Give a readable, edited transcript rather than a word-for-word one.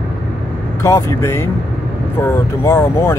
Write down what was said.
Coffee bean for tomorrow morning.